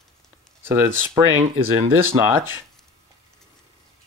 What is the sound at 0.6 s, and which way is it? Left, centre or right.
Speech, centre.